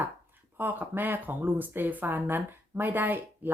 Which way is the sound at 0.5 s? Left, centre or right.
Right.